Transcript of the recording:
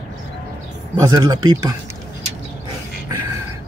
Va a ser la pipa.